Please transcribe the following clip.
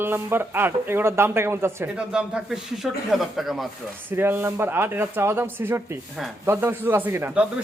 Number 8, এগুলোর দামটা কেমন চাচ্ছেন? এটার দাম থাকবে 66,000 টাকা মাত্র। সিরিয়াল নাম্বার 8, এটা চাওয়া দাম 66। হ্যাঁ। দরদামের সুযোগ আছে কিনা? দরদামের।